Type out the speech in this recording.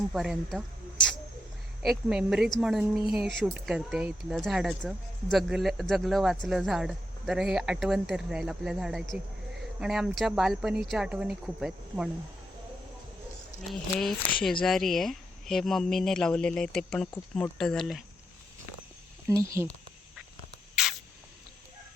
पर्यंत एक मेमरीज म्हणून मी हे शूट करते. इथलं झाडाचं जगलं जगलं वाचलं झाड तर हे आठवण तरी राहील आपल्या झाडाची आणि आमच्या बालपणीच्या आठवणी खूप आहेत म्हणून. आणि हे एक शेजारी आहे, हे मम्मीने लावलेलं आहे, ते पण खूप मोठं झालं आहे. आणि हे.